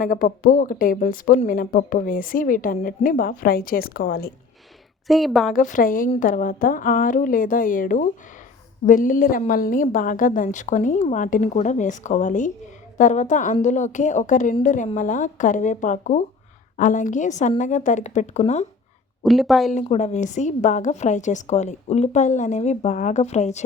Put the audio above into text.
శనగపప్పు, 1 table spoon మినపప్పు వేసి వీటన్నిటిని బాగా ఫ్రై చేసుకోవాలి. సో ఈ బాగా ఫ్రై అయిన తర్వాత 6 లేదా 7 వెల్లుల్లి రెమ్మల్ని బాగా దంచుకొని వాటిని కూడా వేసుకోవాలి. తర్వాత అందులోకి ఒక 2 రెమ్మల కరివేపాకు, అలాగే సన్నగా తరిగి పెట్టుకున్న ఉల్లిపాయల్ని కూడా వేసి బాగా ఫ్రై చేసుకోవాలి. ఉల్లిపాయలు అనేవి బాగా ఫ్రై.